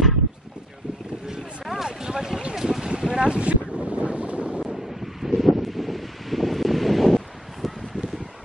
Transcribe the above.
Tak, no właśnie nie wiem. Raz.